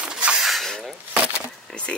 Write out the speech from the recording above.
Let me see.